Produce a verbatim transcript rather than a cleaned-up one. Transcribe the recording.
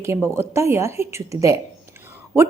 ಎಂಬ ಒತ್ತಾಯ ಹೆಚ್ಚುತ್ತಿದೆ.